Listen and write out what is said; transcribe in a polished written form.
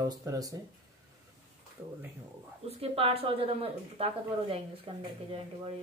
उस तरह से, तो नहीं होगा। उसके पार्ट्स और ज्यादा ताकतवर हो जाएंगे उसके अंदर के जो एंटीबॉडी।